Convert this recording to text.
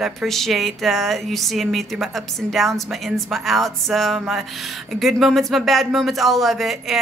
I appreciate you seeing me through my ups and downs, my ins, my outs, my good moments, my bad moments, all of it.